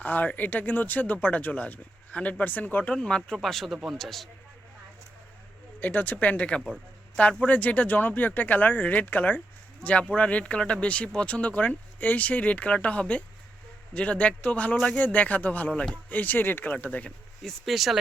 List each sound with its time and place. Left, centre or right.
0.0 s speech: left; by 4.3 s centre
5.8 s speech: left
15.7 s speech: centre
16.0 s speech: left
17.4 s speech: centre